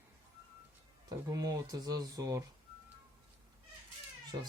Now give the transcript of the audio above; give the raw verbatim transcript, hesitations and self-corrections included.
Так би мовити, зазор. Зараз.